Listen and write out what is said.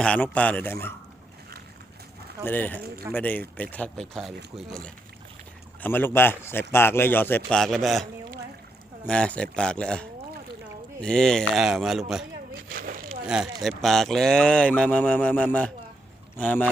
หาน้องปลาเลยได้ไหม ไม่ได้ไปทักไปทายไปคุยกันเลย เอามาลูกมาใส่ปากเลยหยอดใส่ปากเลยมา นิ้วไว้ มาใส่ปากเลยอ่ะ โอ้ดูน้องดิ นี่มาลูกมา ก็ยังไม่กลัว อ่ะใส่ปากเลยมามามามามามามามา